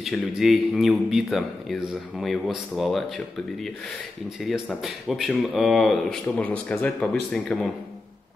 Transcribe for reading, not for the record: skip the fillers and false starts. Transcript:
Людей не убита из моего ствола, черт побери, интересно. В общем, что можно сказать по-быстренькому.